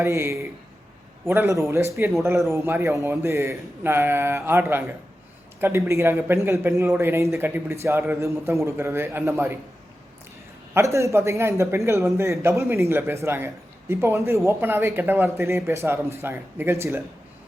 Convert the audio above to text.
மாதிரி உடலுறவு, லெஸ்பியன் உடலுறவு மாதிரி அவங்க வந்து ஆடுறாங்க, கட்டிப்பிடிக்கிறாங்க. பெண்கள் பெண்களோடு இணைந்து கட்டிப்பிடிச்சி ஆடுறது, முத்தம் கொடுக்கறது, அந்த மாதிரி. அடுத்தது பார்த்திங்கன்னா இந்த பெண்கள் வந்து டபுள் மீனிங்கில் பேசுகிறாங்க. இப்போ வந்து ஓப்பனாகவே கெட்ட வார்த்தையிலே பேச ஆரம்பிச்சிட்டாங்க நிகழ்ச்சியில்.